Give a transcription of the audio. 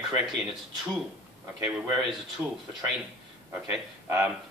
Correctly, and it's a tool, okay? Wewera is a tool for training, okay?